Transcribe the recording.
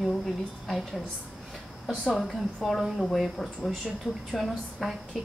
New release items. Also, you can follow the Way Persuasion YouTube channels like.